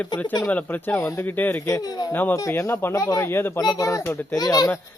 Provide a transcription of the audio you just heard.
பிரச்சனை மேல பிரச்சனை வந்துகிட்டே இருக்கு. நாம இப்ப என்ன பண்ண போறோம் ஏது பண்ண போறோம்னு சொல்லிட்டு தெரியாம.